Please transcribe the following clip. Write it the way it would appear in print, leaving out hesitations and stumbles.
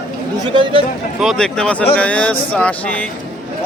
তো দেখতে পাচ্ছেন গাইস, 80।